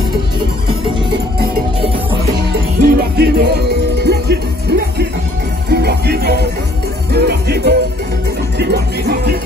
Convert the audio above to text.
Rocky road, rocky, rocky, rocky road, rocky road, rocky, rocky.